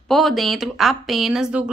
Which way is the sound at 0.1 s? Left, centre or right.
Centre.